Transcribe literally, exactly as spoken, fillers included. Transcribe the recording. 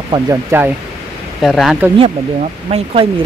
ผ่อนหย่อนใจ แต่ร้านก็เงียบเหมือนเดิมครับไม่ค่อยมี